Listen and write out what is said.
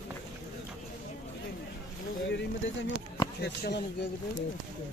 Vereyim mi desem yok. Kesik alamız böyle.